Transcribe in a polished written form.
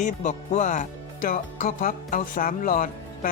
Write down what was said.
บอกว่าเจาะข้อพับเอา3หลอด